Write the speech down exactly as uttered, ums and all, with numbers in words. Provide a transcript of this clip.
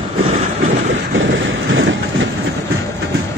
(no speech)